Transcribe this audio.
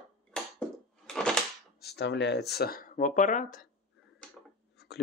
Вставляется в аппарат.